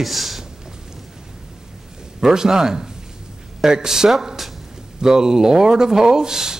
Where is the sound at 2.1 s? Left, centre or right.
Centre.